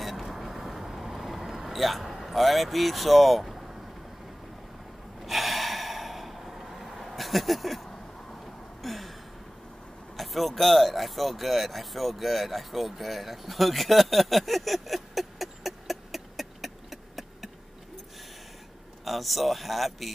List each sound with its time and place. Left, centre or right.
0.0 s vehicle: centre
5.2 s gasp: centre
8.8 s a sound: centre
10.1 s speech: centre
19.0 s speech: centre